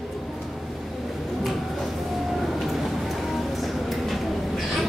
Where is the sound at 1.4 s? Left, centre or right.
Centre.